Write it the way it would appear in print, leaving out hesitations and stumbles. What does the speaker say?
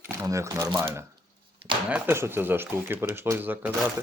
У них нормально. Знаєте, що це за штуки прийшлось заказати?